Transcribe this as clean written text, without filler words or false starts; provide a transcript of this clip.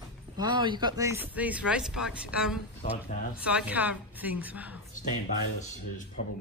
Wow, you've got these race bikes, Sidecars. Sidecar things. Wow. Stan Bayliss, who's probably